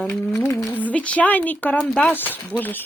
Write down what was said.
Ну, звичайний карандаш, боже,